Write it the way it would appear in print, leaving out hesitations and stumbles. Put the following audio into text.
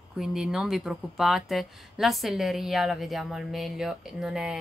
Quindi non vi preoccupate, la selleria la vediamo al meglio, non è